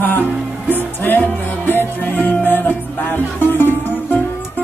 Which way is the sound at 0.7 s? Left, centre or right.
Left.